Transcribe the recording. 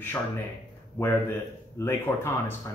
Chardonnay, where the Le Corton is